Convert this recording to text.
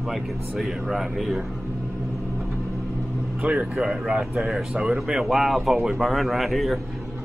I can see it right here. Clear cut right there. So it'll be a while before we burn right here.